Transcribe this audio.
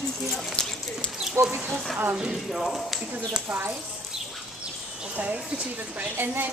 Well, because of the price. Okay. The cheapest price. And then.